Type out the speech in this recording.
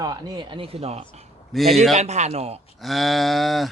หน่อนี่อันนี้คือหน่อ นี่ ครับ แต่นี่การผ่าหน่อ อ่า